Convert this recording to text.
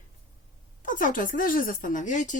To cały czas leży, zastanawiajcie.